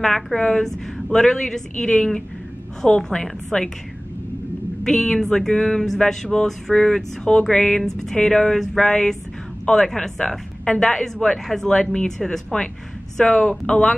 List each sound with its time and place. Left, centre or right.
0.0 s speech: centre
4.8 s speech: centre